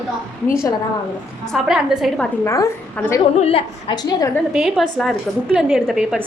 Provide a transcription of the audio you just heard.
மீஷோவில் தான் வாங்கணும். ஸோ அப்படியே அந்த சைடு பார்த்தீங்கன்னா, அந்த சைடு ஒன்றும் இல்லை. ஆக்சுவலி அது வந்து அந்த பேப்பர்ஸ்லாம் இருக்குது, புக்கிலேருந்து எடுத்த பேப்பர்ஸ்.